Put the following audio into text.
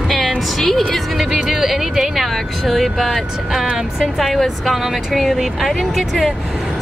And she is gonna be due any day now actually, but since I was gone on maternity leave, I didn't get to